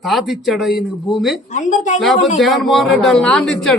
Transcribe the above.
తాత ఇచ్చాడా ఈయనకి భూమి? లేకపోతే జగన్మోహన్ రెడ్డి వాళ్ళ నాన్న ఇచ్చాడు?